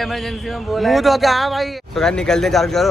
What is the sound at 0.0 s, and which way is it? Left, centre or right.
A man's voice, centre.